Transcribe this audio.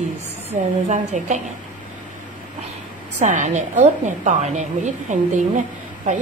Rang trái cạnh. Sả này, ớt này, tỏi này, một ít hành tím này và.